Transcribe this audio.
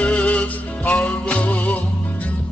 I love.